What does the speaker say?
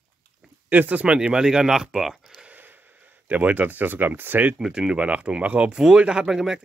ist es mein ehemaliger Nachbar. Der wollte, dass ich das sogar im Zelt mit den Übernachtungen mache, obwohl, da hat man gemerkt,